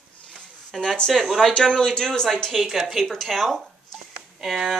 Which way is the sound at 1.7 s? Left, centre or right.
Centre.